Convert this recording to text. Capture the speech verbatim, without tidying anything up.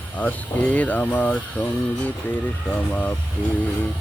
আজকের আমার সঙ্গীতের সমাপ্তি।